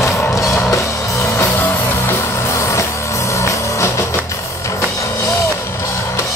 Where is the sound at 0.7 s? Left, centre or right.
Left.